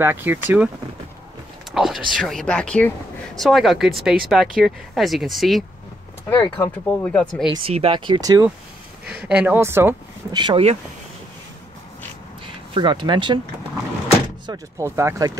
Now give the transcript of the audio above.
Back here too. I'll just show you back here. So I got good space back here, as you can see. Very comfortable. We got some AC back here too. And also, I'll show you. Forgot to mention. So it just pulls back like